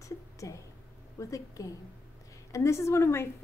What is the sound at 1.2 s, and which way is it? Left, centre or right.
A woman's voice, left.